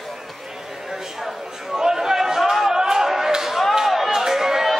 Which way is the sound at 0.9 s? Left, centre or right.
Centre.